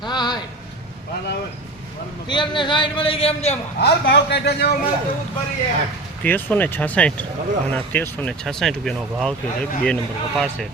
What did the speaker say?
હા, 1360 મળી ગયા એમ તેમાં. હાલ ભાવ કાઢ્યા જેવો માલ 14 ભરી. 1366 અને 1366 રૂપિયાનો ભાવ થયો છે. 2 નંબર કપાસ છે.